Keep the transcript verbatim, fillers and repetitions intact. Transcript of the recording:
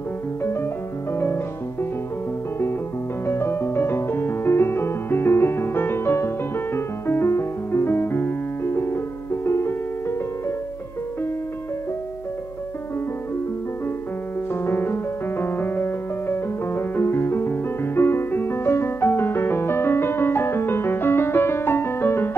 (no speech)